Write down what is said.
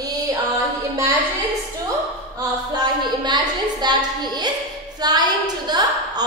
He imagines to fly. He imagines that he is flying to the